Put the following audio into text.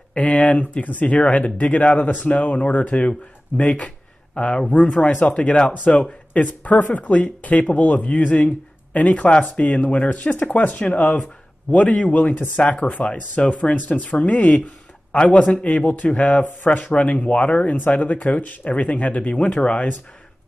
And you can see here I had to dig it out of the snow in order to make room for myself to get out. So it's perfectly capable of using any Class B in the winter. It's just a question of what are you willing to sacrifice? So for instance, for me, I wasn't able to have fresh running water inside of the coach. Everything had to be winterized.